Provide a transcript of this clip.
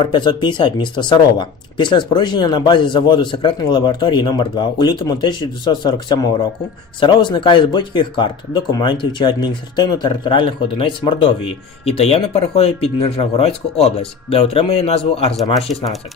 550 міста Сарова. Після спорудження на базі заводу секретної лабораторії номер 2 у лютому 1947 року Саров зникає з будь-яких карт, документів чи адміністративно-територіальних одиниць Мордовії і таємно переходить під Нижньогородську область, де отримує назву Арзамас-16.